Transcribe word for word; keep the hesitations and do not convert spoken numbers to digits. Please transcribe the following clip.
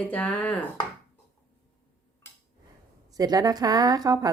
จ้า เสร็จแล้วนะคะข้าวผัด